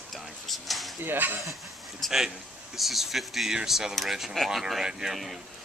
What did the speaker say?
Dying for some wine. Yeah. Hey, this is 50-year celebration water right here.